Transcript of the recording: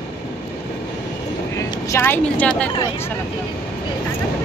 चाय मिल जाता है तो अच्छा लगता है।